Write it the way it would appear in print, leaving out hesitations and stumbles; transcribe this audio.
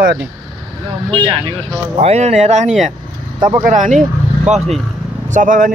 गर्ने। मैले हानेको सफा। होइन नि, यहाँ राख्ने, यहाँ टपक्क राख्ने, बस्ने, सफा गर्ने।